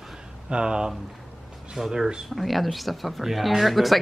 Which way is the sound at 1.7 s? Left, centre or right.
Centre.